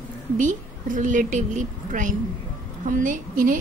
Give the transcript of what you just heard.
be relatively prime. हमने इन्हें।